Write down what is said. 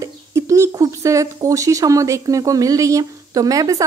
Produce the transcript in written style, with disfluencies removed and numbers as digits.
इतनी खूबसूरत कोशिश हमें देखने को मिल रही है। तो मैं बस।